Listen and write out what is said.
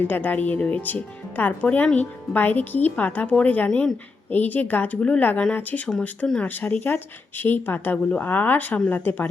দাঁড়িয়ে রয়েছে। তারপরে আমি বাইরে কি পাতা পড়ে জানেন, এই যে গাছগুলো লাগানো আছে সমস্ত নার্সারি গাছ, সেই পাতাগুলো আর সামলাতে পারি।